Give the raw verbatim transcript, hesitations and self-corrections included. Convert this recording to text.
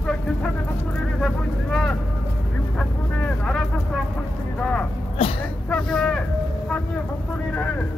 규탄의 목소리를 내고 있지만 미국 정부는 알아듣지 않고 있습니다. 힘차게 항의의 목소리를.